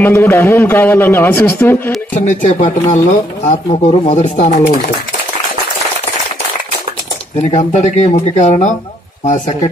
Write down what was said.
మంది కూడా అర్హులు కావాలని ఆశిస్తూ ఇచ్చే పట్టణాల్లో ఆత్మకూరు మొదటి స్థానంలో ఉంటుంది. దీనికి అంతటికీ ముఖ్య కారణం మా సెక్రటరీ.